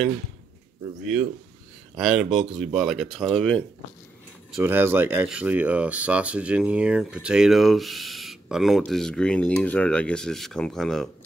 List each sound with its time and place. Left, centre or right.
2.0 s speech: centre